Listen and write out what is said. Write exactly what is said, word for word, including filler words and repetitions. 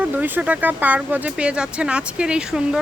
দুইশো টাকা পার গজে পেয়ে যাচ্ছেন আজকের এই সুন্দর।